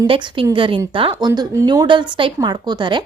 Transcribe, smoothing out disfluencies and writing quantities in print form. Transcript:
Index finger ಇಂತ ಒಂದು noodles type ಮಾಡ್ಕೋತಾರೆ.